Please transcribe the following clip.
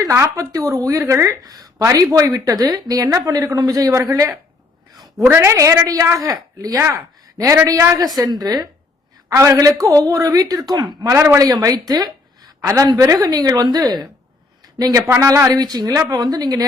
41 உயிர்கள் பறி போய்விட்டது. நீ என்ன பண்ணிருக்கணும் விஜய் அவர்களே? உடனே நேரடியாக இல்லையா, நேரடியாக சென்று அவர்களுக்கு ஒவ்வொரு வீட்டிற்கும் மலர் வளையம் வைத்து அதன் பிறகு நீங்கள் வந்து நீங்க பணம்லாம் அறிவிச்சீங்களா, அப்ப வந்து நீங்க.